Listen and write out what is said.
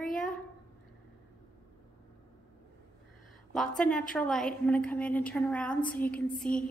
Area. Lots of natural light. I'm going to come in and turn around so you can see.